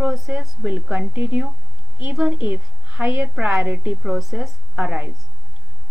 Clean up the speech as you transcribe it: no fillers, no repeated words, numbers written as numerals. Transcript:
Process will continue even if higher priority process arrives.